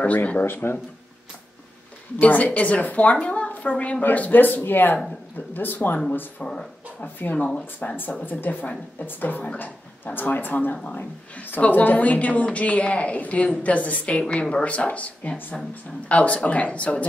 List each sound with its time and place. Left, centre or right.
0.0 s speech: left
0.5 s speech: left
2.1 s a woman's voice: left
4.0 s speech: left
6.4 s a woman's voice: left
7.2 s speech: left
7.4 s a woman's voice: left
8.3 s a woman's voice: left